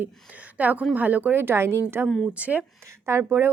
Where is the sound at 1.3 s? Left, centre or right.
Right.